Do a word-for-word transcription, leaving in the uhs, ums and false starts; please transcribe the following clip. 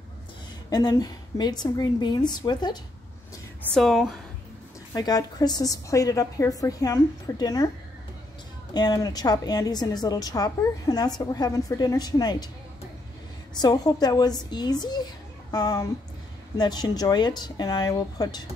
And then made some green beans with it. So I got Chris's plated up here for him for dinner. And I'm gonna chop Andy's in his little chopper, and that's what we're having for dinner tonight. So I hope that was easy, um, and that you enjoy it. And I will put